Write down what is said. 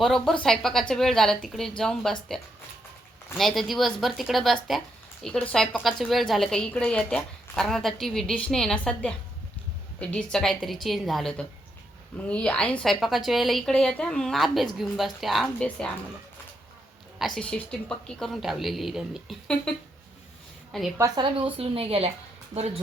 बरोबर स्वयंपाकाचा वेळ झाला तिकडे जाऊन बसत्या, नाही तर दिवसभर तिकडे बसत्या. इकडे स्वयंपाकाचा वेळ झाला का इकडे येत्या, कारण आता TV dish नाही ना सध्या, ते डिशचं काहीतरी चेंज झालं तर मग ऐन स्वयंपाकाच्या वेळेला इकडे येत्या, मग अभ्यास घेऊन बसत्या. अभ्यास आहे आम्हाला, अशी सिस्टीम पक्की करून ठेवलेली आहे त्यांनी. आणि पसारा बी उचलून नाही गेल्या बरं.